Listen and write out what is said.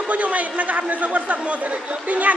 Ku ñu may na nga xam ne sa wërsëg moo fi di ñaan.